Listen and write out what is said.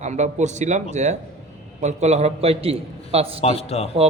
আমরা পড়ছিলাম যে কলকলা হরফ কয়টি? পাঁচটি। পাঁচটা।